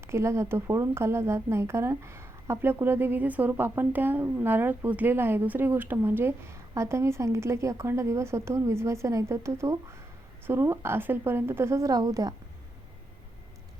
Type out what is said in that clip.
केला जातो, फोडून खाल्ला जात नाही, कारण आपल्या कुलदेवीचे स्वरूप आपण त्या नारळात पूजलेलं आहे. दुसरी गोष्ट म्हणजे आता मी सांगितलं की अखंड दिवा स्वतःहून विझवायचा नाही, तर तो तो सुरू असेलपर्यंत तसंच राहू द्या.